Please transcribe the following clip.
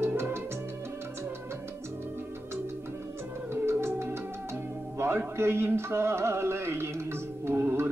வாழ்க்கையின் சாலையின்.